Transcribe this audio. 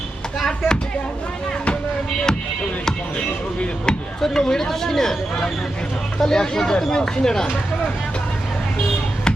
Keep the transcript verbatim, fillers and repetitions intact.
চর্বি এটা তো সিনা, তাহলে এটা তো মেন সিনাটা।